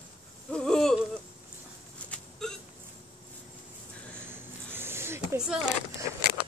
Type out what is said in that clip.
Smell it.